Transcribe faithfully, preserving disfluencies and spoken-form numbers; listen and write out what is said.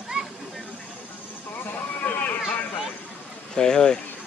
ใช่เฮ้ย